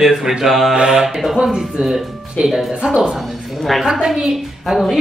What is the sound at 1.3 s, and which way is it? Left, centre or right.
Speech, centre.